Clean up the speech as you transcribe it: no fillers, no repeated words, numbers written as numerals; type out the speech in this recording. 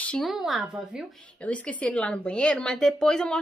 Um lava, viu? Eu esqueci ele lá no banheiro, mas depois eu mostro.